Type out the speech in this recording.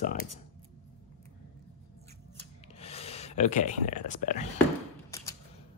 Sides. Okay, there, that's better.